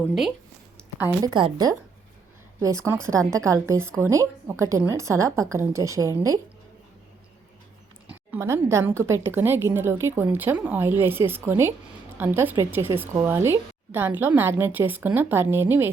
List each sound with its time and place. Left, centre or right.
0.0 s speech: centre
1.3 s a woman's voice: right
8.0 s speech: centre